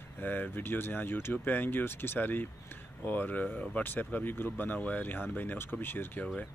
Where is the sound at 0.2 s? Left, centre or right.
Left.